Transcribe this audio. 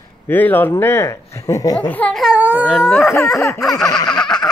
เฮ้ยหล่อนแน่ หล่อนแน่